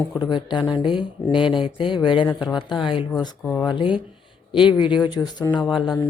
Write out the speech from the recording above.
మూకుడు పెట్టానండి నేనైతే. వేడైన తర్వాత ఆయిల్ పోసుకోవాలి. ఈ వీడియో చూస్తున్న వాళ్ళందరూ.